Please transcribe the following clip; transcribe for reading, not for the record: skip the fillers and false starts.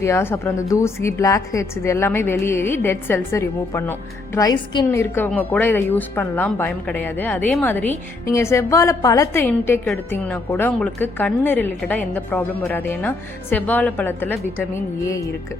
அப்புறம் அந்த தூசி, பிளாக் ஹெட்ஸ் இது எல்லாமே வெளியேறி டெட் செல்ஸை ரிமூவ் பண்ணும். ட்ரை ஸ்கின் இருக்கிறவங்க கூட இதை யூஸ் பண்ணலாம், பயம் கிடையாது. அதே மாதிரி நீங்கள் செவ்வாழை பழத்தை இன்டேக் எடுத்தீங்கன்னா கூட உங்களுக்கு கண்ணு ரிலேட்டடாக எந்த ப்ராப்ளம் வராது. ஏன்னா செவ்வாழை பழத்தில் விட்டமின் ஏ இருக்குது.